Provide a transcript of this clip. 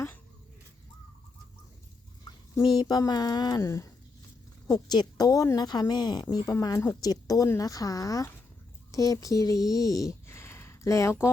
มีประมาณ 6-7 ต้นนะคะแม่มีประมาณ 6-7 ต้นนะคะ เทพคีรี แล้วก็